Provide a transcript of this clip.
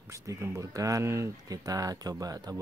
Habis digemburkan, kita coba.